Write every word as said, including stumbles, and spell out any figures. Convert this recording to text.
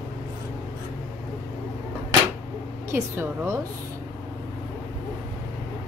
Kesiyoruz.